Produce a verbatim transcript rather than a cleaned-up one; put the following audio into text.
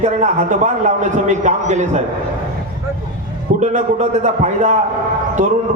शेतकऱ्यांना हातभार लावण्याचं मी काम केले साहेब. कुठं ना कुठं त्याचा फायदा तरुण.